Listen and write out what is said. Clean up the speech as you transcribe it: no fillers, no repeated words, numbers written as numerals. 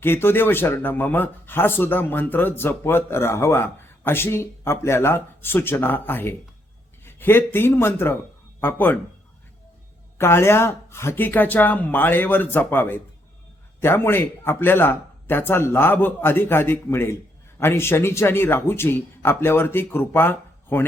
केतुदेव शरण मम हा सुद्धा मंत्र जपत राहावा अशी आपल्याला सूचना आहे. हे तीन मंत्र आपण काळ्या हकिकाच्या माळेवर जपावेत, त्यामुळे आपल्याला त्याचा लाभ अधिकाधिक मिळेल आणि शनीची आणि राहूची आपल्यावरती कृपा होण्या.